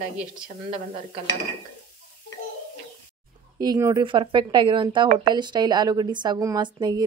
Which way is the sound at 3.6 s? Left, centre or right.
Centre.